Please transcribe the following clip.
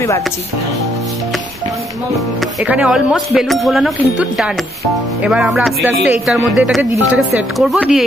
বাজছি। এখানে almost balloon ফোলানো কিন্তু ডান। এবার আমরা আস্তে আস্তে এটার মধ্যে এটাকে জিনিসটাকে সেট করব, দিয়ে।